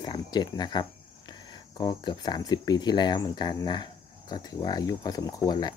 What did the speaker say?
37 นะครับ ก็เกือบ 30 ปีที่แล้วเหมือนกันนะ ก็ถือว่าอายุพอสมควรแหละ